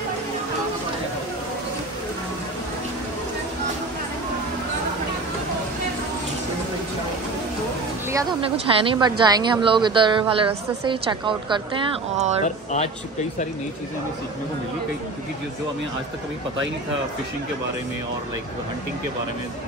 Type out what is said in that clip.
लिया तो हमने कुछ है नहीं, बट जाएंगे हम लोग इधर वाले रास्ते से ही चेकआउट करते हैं। और पर आज कई सारी नई चीज़ें हमें सीखने को मिली, कई, क्योंकि जो हमें आज तक कभी पता ही नहीं था फिशिंग के बारे में और हंटिंग के बारे में।